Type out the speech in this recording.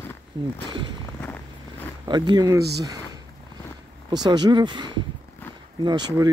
Вот. Одним из пассажиров нашего